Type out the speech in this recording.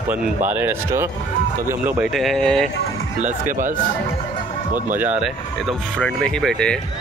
अपन बार restaurant. तो अभी हम लोग बैठे हैं लस के पास, बहुत मज़ा आ रहा है, एकदम फ्रंट में ही बैठे हैं।